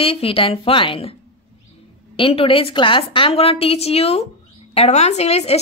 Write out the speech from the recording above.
Fit and fine. In today's class, I am gonna teach you Advanced English.